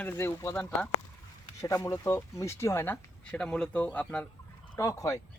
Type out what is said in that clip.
যে উপাদানটা সেটা মূলত মিষ্টি হয় না, সেটা মূলত আপনার টক হয়।